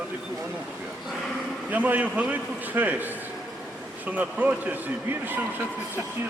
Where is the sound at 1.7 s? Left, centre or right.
Centre.